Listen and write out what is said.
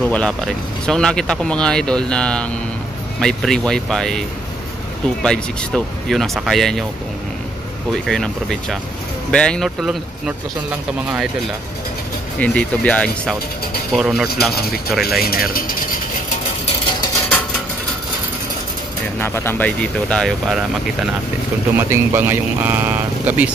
Wala pa rin. So ang nakita ko mga idol ng may free wifi 2562. Yun ang sakayan nyo kung uwi kayo ng probinsya. Biyaheng North Luzon lang to mga idol ah. Hindi to biyaheng South. Puro North lang ang Victory Liner. Ayan, napatambay dito tayo para makita natin kung dumating ba ngayong gabi.